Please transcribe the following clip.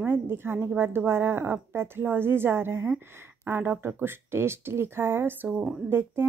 दिखाने के बाद दोबारा अब पैथोलॉजी जा रहे हैं। डॉक्टर कुछ टेस्ट लिखा है, सो देखते हैं।